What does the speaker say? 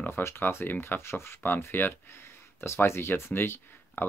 Auf der Straße eben kraftstoffsparend fährt. Das weiß ich jetzt nicht. Aber